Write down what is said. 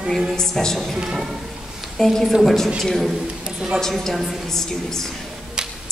Really special people. Thank you for what you do and for what you've done for these students.